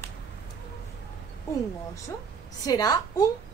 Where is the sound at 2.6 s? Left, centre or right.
Centre.